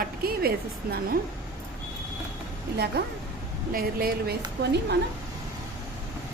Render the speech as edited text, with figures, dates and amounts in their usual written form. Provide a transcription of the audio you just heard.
వాటికి వేసిస్తున్నాను. ఇలాగా లేయర్ లేయర్లు వేసుకొని మనం.